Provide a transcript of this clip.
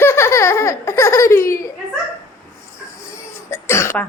पा.